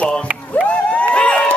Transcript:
Song.